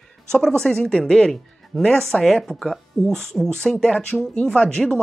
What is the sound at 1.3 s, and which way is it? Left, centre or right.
Speech, centre.